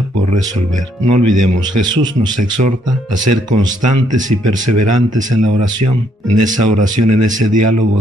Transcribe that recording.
Por resolver. No olvidemos, Jesús nos exhorta a ser constantes y perseverantes en la oración, en esa oración, en ese diálogo.